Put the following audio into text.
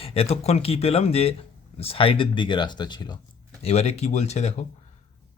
এতক্ষণ কি পেলাম যে সাইডের দিকে রাস্তা ছিল। এবারে কি বলছে দেখো।